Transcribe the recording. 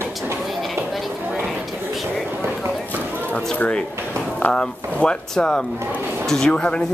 To bully, and anybody can wear any type of shirt or color. That's great. Did you have anything?